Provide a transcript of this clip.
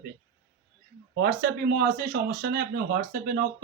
WhatsApp imo আছে, সমস্যা নেই, আপনি হোয়াটসঅ্যাপে নক।